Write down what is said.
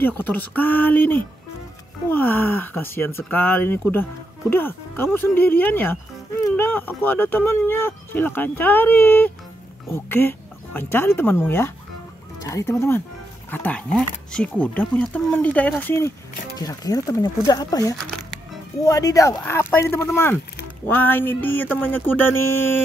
Dia kotor sekali nih. Wah, kasihan sekali nih kuda. Kuda, kamu sendirian ya? Enggak, aku ada temannya. Silakan cari. Oke, aku akan cari temanmu ya. Cari teman-teman. Katanya si kuda punya teman di daerah sini. Kira-kira temannya kuda apa ya? Wadidaw, apa ini teman-teman? Wah, ini dia temannya kuda nih.